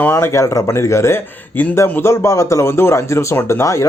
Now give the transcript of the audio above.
கேரக்டரை பண்ணியிருக்காரு. இந்த முதல் பாகத்தில் வந்து ஒரு 5 நிமிஷம் மட்டும்தான்.